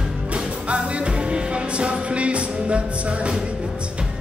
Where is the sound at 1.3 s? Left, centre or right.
Right.